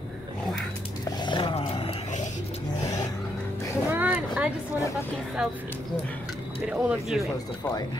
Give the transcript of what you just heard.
Come on, I just want a fucking selfie with all of you. Just wants to fight.